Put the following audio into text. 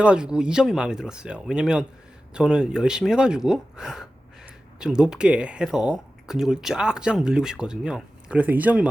그래가지고 이 점이 마음에 들었어요. 왜냐면 저는 열심히 해가지고 좀 높게 해서 근육을 쫙쫙 늘리고 싶거든요. 그래서 이 점이